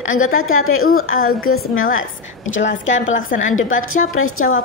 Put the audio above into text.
Anggota KPU August Mellaz menjelaskan pelaksanaan debat Capres-Cawapres.